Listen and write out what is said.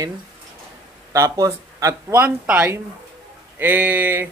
Tapos at one time, eh,